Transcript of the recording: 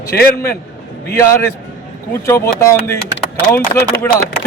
Chairman BRS కూర్చోబోతా ఉంది. కౌన్సిలర్లు కూడా.